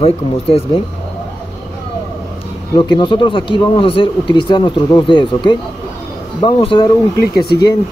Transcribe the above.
Como ustedes ven. Lo que nosotros aquí vamos a hacer, utilizar nuestros dos dedos, ¿ok? Vamos a dar un clic al siguiente.